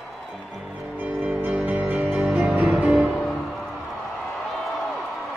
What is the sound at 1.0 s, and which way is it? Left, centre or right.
Music, right.